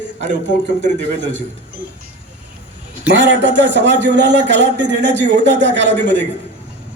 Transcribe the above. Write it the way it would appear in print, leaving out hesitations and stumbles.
आणि उपमुख्यमंत्री देवेंद्रजी होते. महाराष्ट्रातल्या समाज जीवनाला कलाटणी देण्याची योजना त्या कालावधीमध्ये गेली.